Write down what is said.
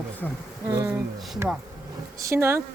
신왕. 신왕?